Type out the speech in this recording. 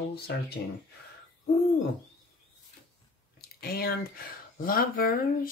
Soul searching. Ooh. And Lovers.